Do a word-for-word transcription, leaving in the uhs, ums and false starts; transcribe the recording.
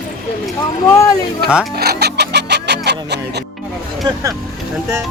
ఆ? అంతే.